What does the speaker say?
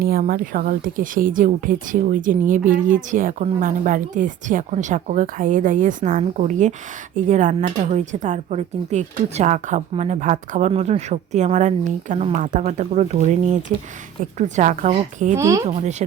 আমার সকাল থেকে সেই যে উঠেছি, ওই যে নিয়ে বেরিয়েছি, এখন মানে বাড়িতে এসেছি, এখন সাক্ষ্যকে খাইয়ে দাইয়ে স্নান করিয়ে এই যে রান্নাটা হয়েছে, তারপরে কিন্তু একটু চা খাবো, মানে ভাত খাবার মতন শক্তি আমার আর নেই, কেন মাথা ব্যথা পুরো ধরে নিয়েছে। একটু চা খাবো, খেয়ে দিই তোমাদের সাথে।